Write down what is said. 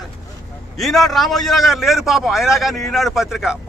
ఈనాడు రామోజీరావు గారు లేరు పాపం, అయినా కానీ ఈనాడు పత్రిక.